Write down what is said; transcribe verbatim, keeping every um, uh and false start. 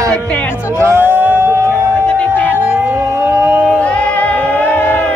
Big band. It's a big band.